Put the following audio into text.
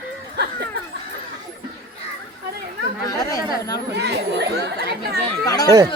ஏ.